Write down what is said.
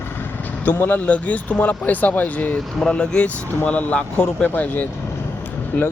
तुम्हाला लगेच तुम्हाला पैसा पाहिजे, तुम्हाला लगेच तुम्हाला लाखो रुपये पाहिजेत.